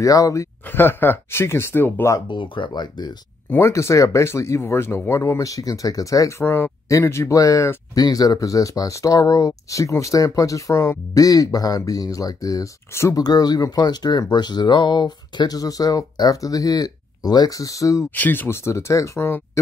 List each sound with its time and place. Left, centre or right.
0.0 s speech: left
0.7 s speech: left
2.2 s speech: left
3.6 s speech: left
9.5 s speech: left
18.1 s speech: left